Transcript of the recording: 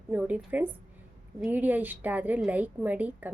ನೋಡಿ friends, video ಇಷ್ಟ ಆದರೆ ಲೈಕ್ ಮಾಡಿ.